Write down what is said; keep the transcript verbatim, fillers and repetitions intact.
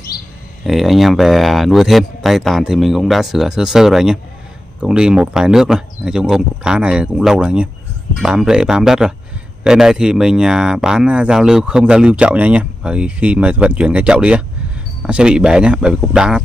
Thì anh em về nuôi thêm. Tay tàn thì mình cũng đã sửa sơ sơ rồi anh em, cũng đi một vài nước rồi. Nói chung ôm cục đá này cũng lâu rồi anh em, bám rễ bám đất rồi. Cây này thì mình bán giao lưu không giao lưu chậu nha anh em, bởi vì khi mà vận chuyển cái chậu đi nó sẽ bị bể nhá, bởi vì cục đá nó